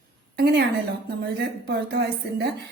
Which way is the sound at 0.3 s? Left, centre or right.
Right.